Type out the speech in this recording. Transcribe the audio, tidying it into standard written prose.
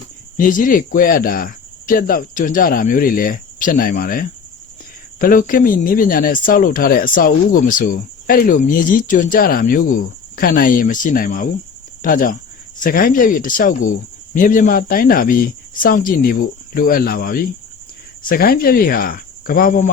မြေကြီးတွေကွဲအက်တာပြက်တော့ကျွံကျတာမျိုးတွေလည်းဖြစ်နိုင်ပါတယ်။ဘယ်လိုခေတ်မီနည်းပညာနဲ့ဆောက်လုပ်ထားတဲ့အဆောက်အဦကိုမဆိုအဲ့ဒီလိုမြေကြီးကျွံကျတာမျိုးကိုခံနိုင်ရည်မရှိနိုင်ပါဘူး။ဒါကြောင့်စစ်ကိုင်းပြတ်ရွေ့တစ်လျှောက်ကိုမြေပြင်မှာတိုင်းတာပြီးစောင့်ကြည့်နေဖို့လိုအပ်လာပါပြီ။စစ်ကိုင်းပြတ်ရွေ့ဟာကမ္ဘာပေါ်မှာ